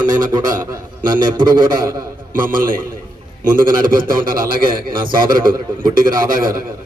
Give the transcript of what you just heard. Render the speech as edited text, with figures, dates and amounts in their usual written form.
అయినా కూడా నన్ను ఎప్పుడు కూడా మమ్మల్ని ముందుకు నడిపిస్తూ ఉంటారు. అలాగే నా సోదరుడు బుడ్డికి రాధా గారు.